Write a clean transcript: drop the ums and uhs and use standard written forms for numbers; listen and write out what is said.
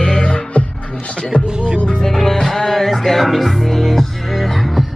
Christian Lou's in my eyes got me seeing shit.